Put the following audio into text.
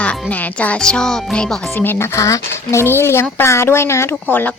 แหนจะชอบในบ่อซีเมนต์นะคะ ในนี้เลี้ยงปลาด้วยนะทุกคนแล้ว